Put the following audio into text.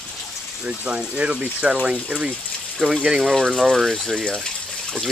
Ridge line. It'll be settling. It'll be getting lower and lower as we